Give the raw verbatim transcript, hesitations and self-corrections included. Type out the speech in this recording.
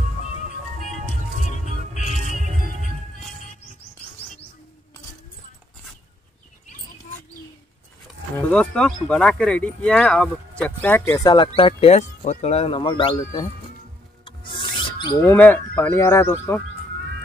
तो दोस्तों बना के रेडी किया है, अब चखते हैं कैसा लगता है टेस्ट। और थोड़ा नमक डाल देते हैं। मुंह में पानी आ रहा है दोस्तों।